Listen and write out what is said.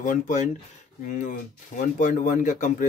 1.1 का